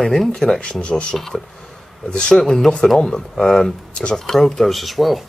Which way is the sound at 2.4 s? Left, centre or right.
Centre.